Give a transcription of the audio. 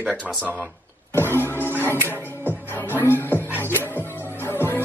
Back to my song.